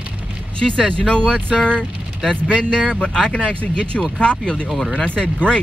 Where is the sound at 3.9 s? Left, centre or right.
Centre.